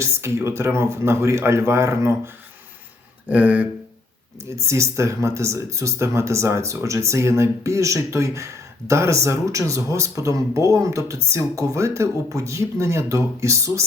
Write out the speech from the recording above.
Отримав на горі Альверно цю стигматизацію. Отже, це є найбільший той дар заручин з Господом Богом, тобто цілковите уподібнення до Ісуса.